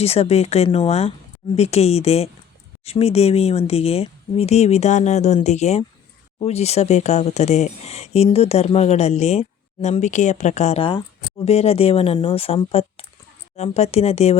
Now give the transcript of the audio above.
ಪೂಜಿಸಬೇಕೆನ್ನುವ ನಂಬಿಕೆ ಇದೆ. ಲಕ್ಷ್ಮೀ ದೇವಿಯೊಂದಿಗೆ ವಿಧಿ ವಿಧಾನದೊಂದಿಗೆ ಪೂಜಿಸಬೇಕಾಗುತ್ತದೆ. ಹಿಂದೂ ಧರ್ಮಗಳಲ್ಲಿ ನಂಬಿಕೆಯ ಪ್ರಕಾರ ಕುಬೇರ ದೇವನನ್ನು ಸಂಪತ್ತಿನ ದೇವರು.